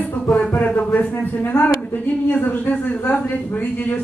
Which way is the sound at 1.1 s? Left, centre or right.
Left.